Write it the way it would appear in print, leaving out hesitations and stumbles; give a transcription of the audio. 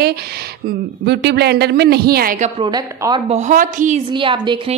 Beauty blender में नहीं आएगा प्रोडक्ट। और बहुत ही ईजिली आप देख रहे हैं।